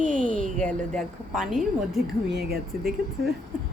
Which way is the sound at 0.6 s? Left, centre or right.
Centre.